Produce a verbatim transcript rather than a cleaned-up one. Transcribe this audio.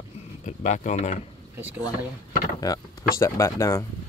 Put it back on there. Let's go on there. Yeah, push that back down.